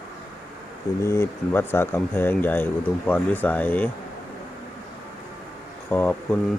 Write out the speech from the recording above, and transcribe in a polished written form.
ที่นี่เป็นวัดสระกำแพงใหญ่อุทุมพรพิสัย ขอบคุณ